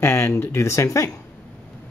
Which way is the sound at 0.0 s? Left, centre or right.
Left.